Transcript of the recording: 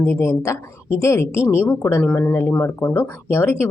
ಬಂದಿದೆ ಅಂತ. ಇದೇ ರೀತಿ ನೀವು ಕೂಡ ನಿಮ್ಮ ಮನೆಯಲ್ಲಿ ಮಾಡಿಕೊಂಡು ಯಾವ ರೀತಿ.